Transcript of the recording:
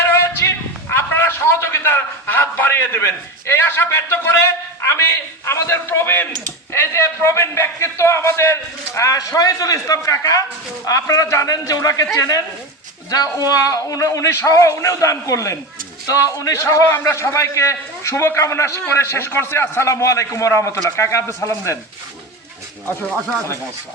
রয়েছি, আপনারা সহযোগিতার হাত বাড়িয়ে দেবেন এই আশা ব্যক্ত করে আমি আমাদের প্রবীণ, এই যে প্রবীণ ব্যক্তিত্ব আমাদের শহীদুল ইসলাম কাকা, আপনারা জানেন যে ওনাকে চেনেন, যা উনি সহ উনিও দান করলেন। তো উনি সহ আমরা সবাইকে শুভকামনা করে শেষ করছি। আসসালামু আলাইকুম রহমতুল্লাহ। কাকা, আপনি সালাম দেন। আসো আসো আসো। ওয়ালাইকুম আসসালাম।